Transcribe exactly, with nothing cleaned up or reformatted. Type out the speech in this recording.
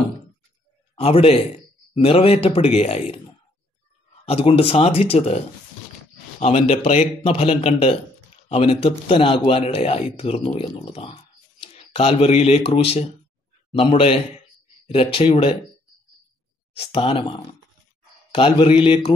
അവിടെ നിറവേറ്റപ്പെടുകയായിരുന്നു. അതുകൊണ്ട് സാധിച്ചത് അവന്റെ പ്രയത്നഫലം കണ്ട് അവന് തൃപ്തനാകുവാനിടയായി തീർന്നു എന്നുള്ളതാണ്. കാൽവറിയിലെ ക്രൂശ് നമ്മുടെ രക്ഷയുടെ സ്ഥാനമാണ്. കാൽവറിയിലെ ക്രൂശ്.